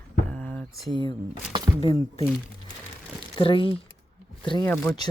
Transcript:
Ці бинти. Три або